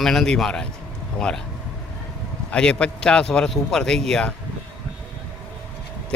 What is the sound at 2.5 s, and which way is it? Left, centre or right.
Speech, centre.